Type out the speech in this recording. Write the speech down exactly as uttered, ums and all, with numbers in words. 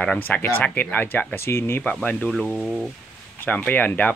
Orang sakit-sakit ajak ke sini Pak Mandulu. Sampai Anda.